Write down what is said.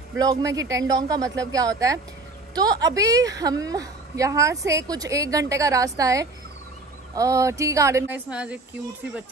Blog में कि टेंडोंग का मतलब क्या होता है। तो अभी हम यहाँ से कुछ 1 घंटे का रास्ता है टी गार्डन। इसमें आज एक क्यूट सी बच्ची।